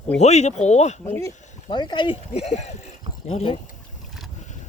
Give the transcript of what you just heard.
โอ้ยจะโผล่อะ มาดิมาใกล้ๆดิ เดี๋ยวเดี๋ยว